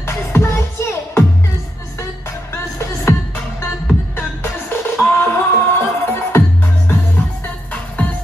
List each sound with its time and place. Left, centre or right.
0.0 s music: left
2.5 s music: left